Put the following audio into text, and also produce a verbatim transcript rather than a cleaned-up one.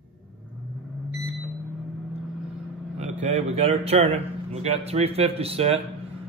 Okay, we got her turning. We got three fifty set.